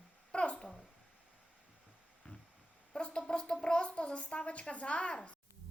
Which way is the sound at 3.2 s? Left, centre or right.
Left.